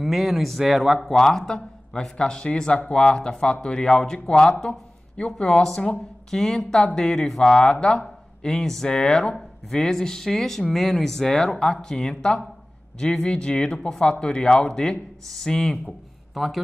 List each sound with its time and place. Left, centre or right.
0.0 s speech: centre
2.1 s speech: centre
16.3 s speech: centre